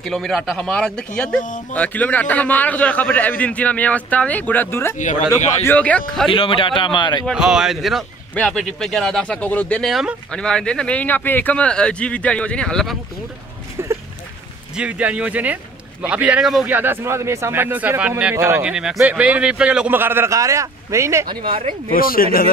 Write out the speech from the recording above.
Kilometre 8.5ක්ද කීයක්ද? Kilometre 8.5ක දුරක් අපිට ඇවිදින්න තියෙනවා මේ අවස්ථාවේ. ගොඩක් දුර. ලොකු අභියෝගයක්. හරි. කිලෝමීටර් 8.5යි. ඔව්, ඇවිදින්න තියෙනවා. මේ අපේ ට්‍රිප් එක ගැන අදහසක් ඔයගොල්ලෝ දෙන්න යාම. අනිවාර්යෙන් දෙන්න. මේ ඉන්නේ අපේ එකම ජීව විද්‍යා නියෝජනය. අල්ලපන් උඹට. ජීව විද්‍යා නියෝජනය. අපි දැනගමු ඔහුගේ අදහස් මොනවද මේ සම්බන්ධව කියලා, කොහොමද මේ මේ ඉන්නේ ට්‍රිප් එකේ ලොකුම කරදරකාරයා. මේ ඉන්නේ. අනිවාර්යෙන්.